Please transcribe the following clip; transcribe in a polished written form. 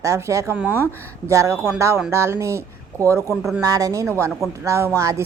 పట్టాభిషేకము జరగకుండా ఉండాలని కోరుకుంటున్నాడని నువ్వు అనుకుంటున్నావేమో. అది.